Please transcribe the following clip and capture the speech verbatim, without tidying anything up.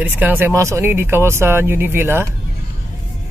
Jadi sekarang saya masuk ni di kawasan Univilla.